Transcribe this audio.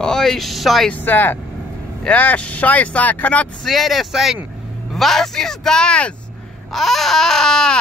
Oh, Scheiße. Yeah, Scheiße, I cannot see anything. Was ist das? Ah!